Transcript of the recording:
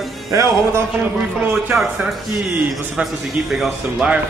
É, o Romulo tava falando comigo e falou: Thiago, será que você vai conseguir pegar o celular?